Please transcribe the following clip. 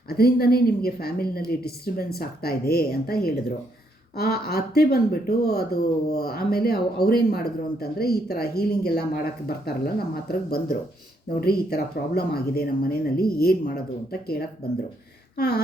ಅದರಿಂದನೇ ನಿಮಗೆ ಫ್ಯಾಮಿಲಿನಲ್ಲಿ ಡಿಸ್ಟರ್ಬೆನ್ಸ್ ಆಗ್ತಾಯಿದೆ ಅಂತ ಹೇಳಿದ್ರು. ಆ ಅತ್ತೆ ಬಂದುಬಿಟ್ಟು ಅದು ಆಮೇಲೆ ಅವ್ರೇನು ಮಾಡಿದ್ರು ಅಂತಂದರೆ, ಈ ಥರ ಹೀಲಿಂಗ್ ಎಲ್ಲ ಮಾಡೋಕ್ಕೆ ಬರ್ತಾರಲ್ಲ, ನಮ್ಮ ಹತ್ರಕ್ಕೆ ಬಂದರು. ನೋಡಿರಿ, ಈ ಥರ ಪ್ರಾಬ್ಲಮ್ ಆಗಿದೆ ನಮ್ಮ ಮನೆಯಲ್ಲಿ, ಏನು ಮಾಡೋದು ಅಂತ ಕೇಳೋಕ್ಕೆ ಬಂದರು.